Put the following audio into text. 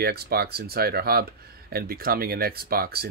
Xbox Insider Hub and becoming an Xbox.